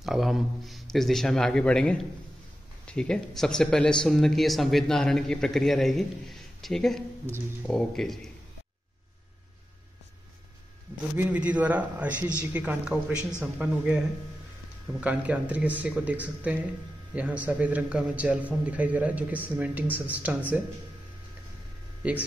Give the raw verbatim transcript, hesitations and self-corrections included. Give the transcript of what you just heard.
अब हम इस दिशा में आगे बढ़ेंगे। ठीक है, सबसे पहले सुन्न की संवेदनाहरण की प्रक्रिया रहेगी। ठीक है जी, ओके जी। दूरबीन विधि द्वारा आशीष जी के कान का ऑपरेशन संपन्न हो गया है। हम कान के आंतरिक हिस्से को देख सकते हैं। यहाँ सफ़ेद रंग का हमें जेल फॉर्म दिखाई दे रहा है जो कि सीमेंटिंग सब्सटेंस है। एक।